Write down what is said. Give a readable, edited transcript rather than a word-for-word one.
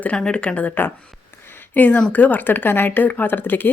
ാണ് എടുക്കേണ്ടത് കേട്ടോ. ഇനി നമുക്ക് വറുത്തെടുക്കാനായിട്ട് ഒരു പാത്രത്തിലേക്ക്